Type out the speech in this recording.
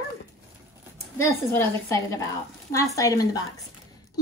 This is what I was excited about. Last item in the box.